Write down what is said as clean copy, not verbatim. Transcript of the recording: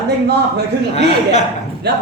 เล่นนอกเลยขึ้นกับพี่เนี่ยแล้ว